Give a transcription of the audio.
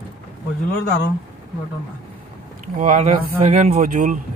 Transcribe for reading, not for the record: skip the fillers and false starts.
ফজলর দারো ঘটনা। ও, আর সেকেন্ড ফজুল।